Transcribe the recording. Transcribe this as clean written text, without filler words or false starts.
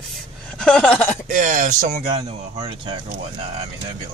Yeah, if someone got into a heart attack or whatnot, I mean, that'd be.